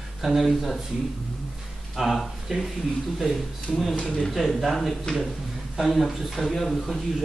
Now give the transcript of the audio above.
Kanalizacji. A w tej chwili tutaj sumując sobie te dane, które Pani nam przedstawiła, wychodzi, że